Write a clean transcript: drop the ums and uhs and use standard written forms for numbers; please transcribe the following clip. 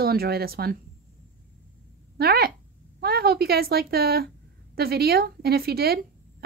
Enjoy this one. All right. Well, I hope you guys liked the video, and if you did,